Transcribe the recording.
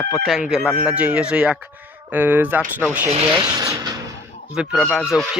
Potęgę. Mam nadzieję, że jak zaczną się nieść, wyprowadzą.